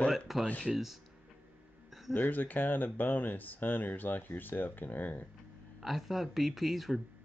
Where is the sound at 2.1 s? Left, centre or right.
Left.